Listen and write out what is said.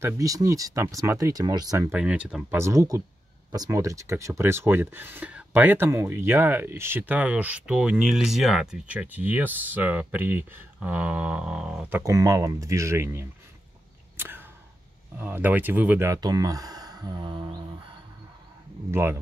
Объяснить, там посмотрите, может, сами поймете, там по звуку посмотрите, как все происходит. Поэтому я считаю, что нельзя отвечать yes при таком малом движении. Давайте выводы о том. Ладно.